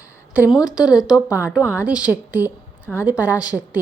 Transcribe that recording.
త్రిమూర్తులతో పాటు ఆదిశక్తి, ఆదిపరాశక్తి.